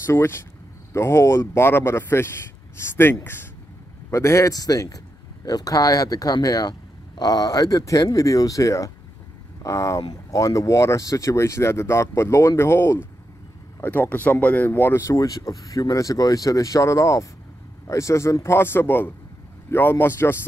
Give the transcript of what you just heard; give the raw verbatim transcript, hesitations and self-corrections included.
Sewage, the whole bottom of the fish stinks. But the head stink. If Kai had to come here, uh, I did ten videos here um, on the water situation at the dock, but lo and behold, I talked to somebody in water sewage a few minutes ago. He said they shut it off. I said, it's impossible. Y'all must just